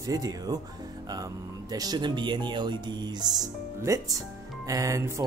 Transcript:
Video, there shouldn't be any LEDs lit, and for